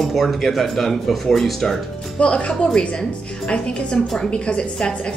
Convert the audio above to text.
Important to get that done before you start? Well, a couple reasons. I think it's important because it sets